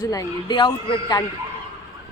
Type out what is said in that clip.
आएंगे, day out with candy.